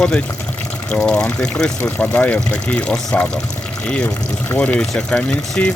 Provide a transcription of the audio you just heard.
То антифриз випадає в такий осадок і створюються камінці.